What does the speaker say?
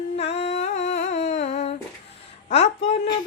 না। আপন।